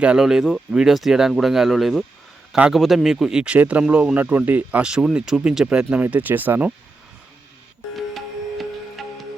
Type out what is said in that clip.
అలో లేదు, వీడియోస్ తీయడానికి కూడా అలో లేదు. కాకపోతే మీకు ఈ క్షేత్రంలో ఉన్నటువంటి ఆ శివుణ్ణి చూపించే ప్రయత్నం అయితే చేస్తాను.